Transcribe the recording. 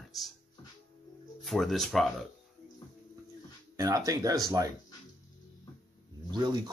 For this product. And I think that's like really